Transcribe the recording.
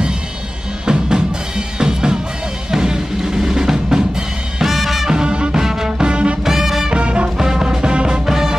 (no speech)